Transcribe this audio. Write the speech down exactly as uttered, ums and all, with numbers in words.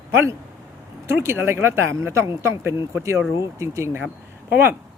เพราะ ธุรกิจอะไรก็แล้วตามนะต้องต้องเป็นคนที่รู้จริง ๆ นะครับ เพราะว่า